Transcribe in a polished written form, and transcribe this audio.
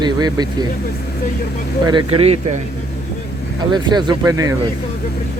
Вибиті, перекрите, але все зупинилось.